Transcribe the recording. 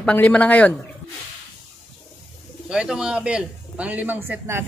Panglima na ngayon. So ito mga kabel, panglimang set natin.